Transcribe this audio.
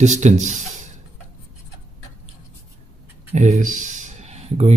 distance is going